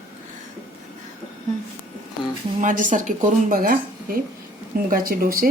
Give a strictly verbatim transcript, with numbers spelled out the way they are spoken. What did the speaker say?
माझ्यासारखे करून बघा हे मुगाचे डोसे.